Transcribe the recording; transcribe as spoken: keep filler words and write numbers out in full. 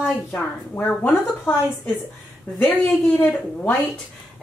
Yarn, where one of the plies is variegated white.